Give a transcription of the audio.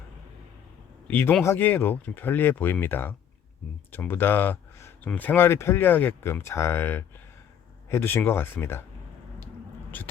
이동하기에도 좀 편리해 보입니다. 전부 다 좀 생활이 편리하게끔 잘 해두신 것 같습니다.